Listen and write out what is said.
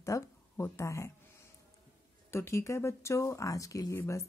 तब होता है। तो ठीक है बच्चों, आज के लिए बस।